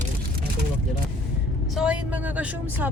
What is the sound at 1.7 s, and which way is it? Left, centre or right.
Speech, centre.